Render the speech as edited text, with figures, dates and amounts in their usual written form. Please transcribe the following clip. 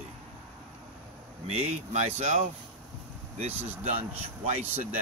Me, myself, this is done twice a day.